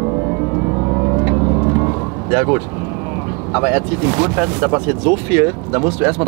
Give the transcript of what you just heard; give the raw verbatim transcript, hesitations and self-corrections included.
Ja gut. Aber er zieht den Gurt fest und da passiert so viel, da musst du erstmal